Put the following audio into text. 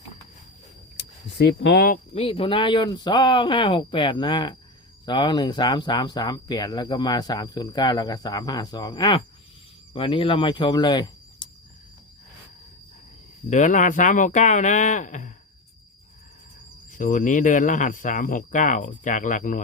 16 มิถุนายน 2568 นะ 213338 แล้วก็มา 309 แล้วก็ 352 อ้าว วันนี้เรามาชมเลย เดินรหัส 369 นะ สูตรนี้เดินรหัส 369 จากหลักหน่วย